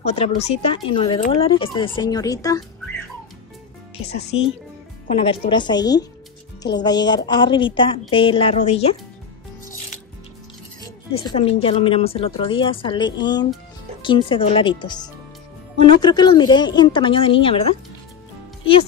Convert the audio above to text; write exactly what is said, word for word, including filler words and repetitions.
Otra blusita en nueve dólares. Este de señorita, que es así, con aberturas ahí, que les va a llegar arribita de la rodilla. Este también ya lo miramos el otro día, sale en quince dolaritos. O no, creo que los miré en tamaño de niña, ¿verdad? Y